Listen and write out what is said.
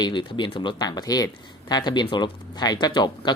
หรือทะเบียนสมรสต่างประเทศ ถ้าทะเบียนสมรสไทยก็จบก็